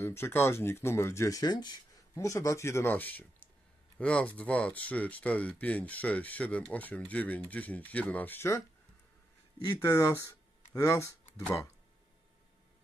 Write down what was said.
Przekaźnik numer 10. Muszę dać 11. Raz, 2, 3, 4, 5, 6, 7, 8, 9, 10, 11. I teraz raz, dwa.